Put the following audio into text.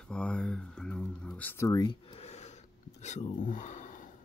5, no, that was 3. So.